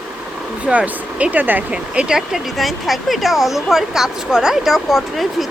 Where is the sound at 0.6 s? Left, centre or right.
Centre.